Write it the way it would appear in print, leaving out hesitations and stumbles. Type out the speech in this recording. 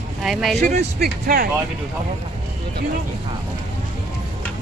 ไอ้ไม่ She don't speak Thai. ลอยไปดูท่อ You know.